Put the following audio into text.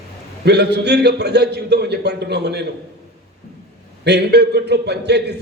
వీళ్ళ సుదీర్ఘ ప్రజా జీవితం అని చెప్పి అంటున్నాము. నేను 81లో పంచాయతీ.